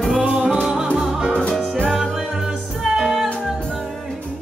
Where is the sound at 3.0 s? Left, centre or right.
Centre.